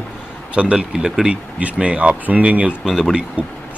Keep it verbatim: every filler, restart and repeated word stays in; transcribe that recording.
संदल की लकड़ी जिसमें आप सूंघेंगे उसमें बड़ी खूब।